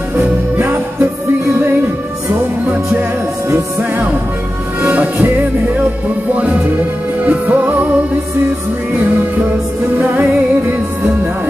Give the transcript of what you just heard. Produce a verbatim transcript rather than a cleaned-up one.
Not the feeling so much as the sound. I can't help but wonder if all this is real, 'cause tonight is the night.